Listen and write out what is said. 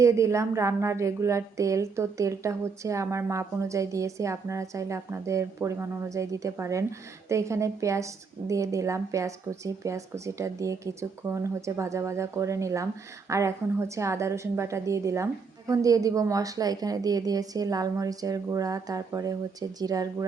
দিয়ে দিলাম রান্নার রেগুলার তেল। তো তেলটা হচ্ছে আমার মাপ অনুযায়ী দিয়েছি, আপনারা চাইলে আপনাদের পরিমাণ অনুযায়ী দিতে পারেন। তো এখানে পেঁয়াজ দিয়ে দিলাম, পেঁয়াজ কুচিটা দিয়ে কিছুক্ষণ হচ্ছে ভাজা ভাজা করে নিলাম। আর এখন হচ্ছে আদা রসুন বাটা দিয়ে দিলাম। এখন দিয়ে দিব মশলা। এখানে দিয়ে দিয়েছি লাল মরিচের গুঁড়া, তারপরে হচ্ছে জিরার গুঁড়া।